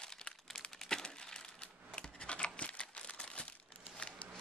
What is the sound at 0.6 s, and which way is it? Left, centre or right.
Crumpling, centre.